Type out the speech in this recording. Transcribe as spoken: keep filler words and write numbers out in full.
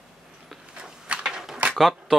Katto.